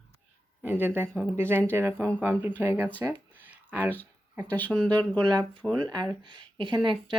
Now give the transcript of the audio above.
এই যে দেখো ডিজাইনটা এরকম কমপ্লিট হয়ে গেছে। আর একটা সুন্দর গোলাপ ফুল, আর এখানে একটা।